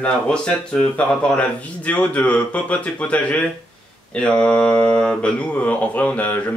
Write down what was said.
La recette par rapport à la vidéo de Popote et Potager. Et bah nous, en vrai, on n'a jamais